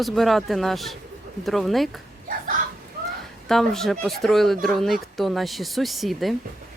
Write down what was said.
Збирати наш дровник. Там вже построїли дровник, то наші сусіди.